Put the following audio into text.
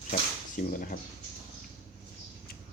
ครับชิมกันนะครับ